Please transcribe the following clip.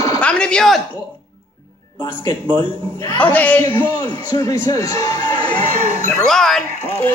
Family Feud! Basketball. Okay. Basketball. Survey says. Number 1.